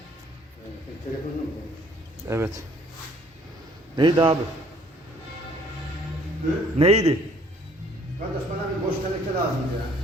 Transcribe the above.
Sen telefonunu mu koymuş? Evet. Neydi abi? Hı? Neydi? Kardeş, bana bir boş teneke lazım ya.